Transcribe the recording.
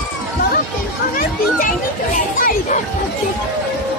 বাবা।